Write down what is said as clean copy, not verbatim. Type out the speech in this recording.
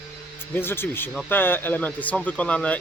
Więc rzeczywiście, no te elementy są wykonane.